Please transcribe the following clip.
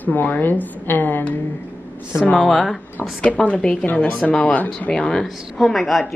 S'mores and Samoa. I'll skip on the bacon and the Samoa, to be honest. Oh my god, you